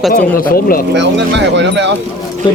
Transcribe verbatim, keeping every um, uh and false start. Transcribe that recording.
ก็สม สมเหรอ ไปเอาเงินมาให้ข่อยน้ำแล้ว